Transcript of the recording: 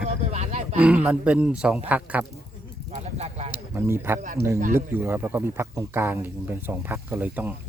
มันเป็นสองพักครับ มันมีพักหนึ่งลึกอยู่ครับ แล้วก็มีพักตรงกลางอีกมันเป็นสองพักก็เลยต้อง